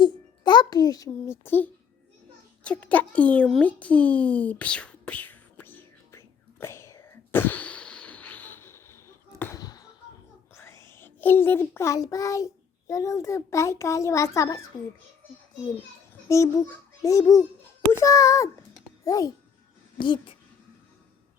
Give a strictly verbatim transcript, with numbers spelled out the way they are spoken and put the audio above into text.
Ne yapıyorsun Mickey? Çok da iyi Mickey. Piu, piu, piu, piu. Ellerim galiba yoruldu. Ben galiba savaşmayayım. Gideyim. Ne bu? Ne bu? Uçan! Hey, git.